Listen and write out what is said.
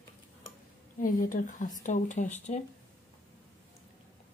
এই যেটার খাঁজটা উঠে আসছে।